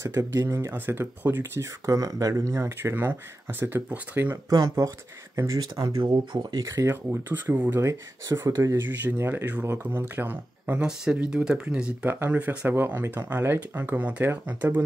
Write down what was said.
Setup gaming, un setup productif comme le mien actuellement, un setup pour stream, peu importe, même juste un bureau pour écrire ou tout ce que vous voudrez, ce fauteuil est juste génial et je vous le recommande clairement. Maintenant, si cette vidéo t'a plu, n'hésite pas à me le faire savoir en mettant un like, un commentaire, en t'abonnant.